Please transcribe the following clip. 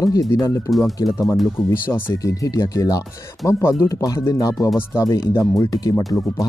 තරගය දිනන්න පුළුවන් කියලා තමන් ලොකු විශ්වාසයකින් හිටියා කියලා. මං පන්දුවට පහර දෙන්න ආපු අවස්ථාවේ ඉඳන් මුල් ටිකේ මට ලොකු